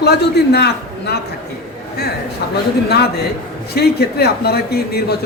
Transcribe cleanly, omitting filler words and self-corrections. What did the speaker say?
শাপলা যদি না থাকে, হ্যাঁ, শাপলা যদি না দেয়, সেই ক্ষেত্রে আপনারা কি নির্বাচন?